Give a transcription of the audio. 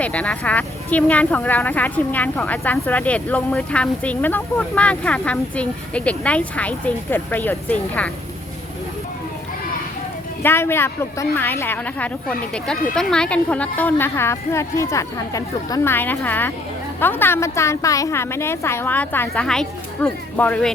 ร็จอะนะคะ ทีมงานของเรานะคะ ทีมงานของอาจารย์สุรเดชลงมือทำจริง ไม่ต้องพูดมากค่ะทำจริง เด็กๆ ได้ใช้จริงเกิดประโยชน์จริงค่ะ ได้เวลาปลูกต้นไม้แล้วนะคะ ทุกคนเด็กๆ ก็ถือต้นไม้กันคนละต้นนะคะ เพื่อที่จะทำกันปลูกต้นไม้นะคะ ต้องตามอาจารย์ไปค่ะไม่แน่ใจว่าอาจารย์จะให้ปลูกบริเวณ